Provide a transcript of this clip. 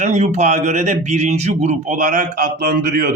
IUPAC'a göre de birinci grup olarak adlandırıyorduk.